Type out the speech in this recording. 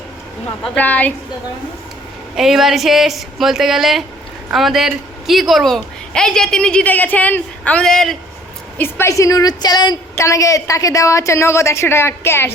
প্রায় এইবারে শেষ বলতে গেলে। আমাদের কি করব, এই যে তিনি জিতে গেছেন আমাদের spicy noodles challenge, তাকে দেওয়া হচ্ছে নগদ 100 টাকা ক্যাশ।